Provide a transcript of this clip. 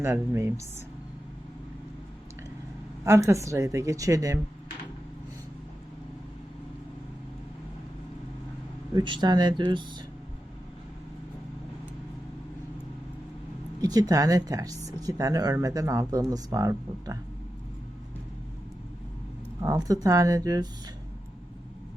Kenar ilmeğimiz. Arka sırayı da geçelim. 3 tane düz, 2 tane ters, 2 tane örmeden aldığımız var burada. 6 tane düz,